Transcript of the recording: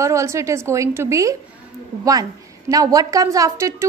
Also it is going to be 1. Now what comes after 2?